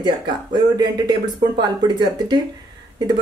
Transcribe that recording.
ചേർക്കാം. ഒരു 2 table spoon പാൽപ്പൊടി ചേർത്തിട്ട്.